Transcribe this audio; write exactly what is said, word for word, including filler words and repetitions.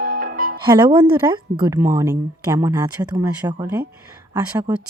Hello বন্ধুরা, good morning. কেমন আছো তোমরা সকলে? আশা করছি।